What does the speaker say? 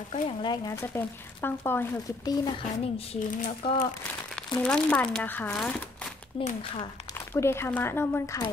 ก็อย่างแรกนะจะเป็นปังปอนเฮลคิตตี้นะคะ 1 ชิ้น แล้วก็ เมลอนบันนะคะ 1 ค่ะ กุเดทามะนอนบนไข่